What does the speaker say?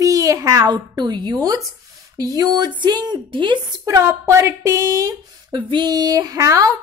We have to use. Using this property, we have.